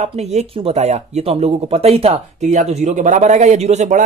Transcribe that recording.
आपने ये क्यों बताया, ये तो हम लोगों को पता ही था कि या तो 0 के बराबर आएगा या 0 से बड़ा।